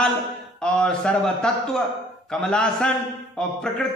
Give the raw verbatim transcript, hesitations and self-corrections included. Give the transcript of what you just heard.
और सर्वतत्व, कमलासन और प्रकृति।